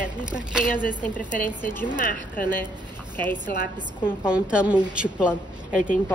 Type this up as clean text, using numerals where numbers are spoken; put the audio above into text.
E pra quem às vezes tem preferência de marca, né? Que é esse lápis com ponta múltipla. Ele tem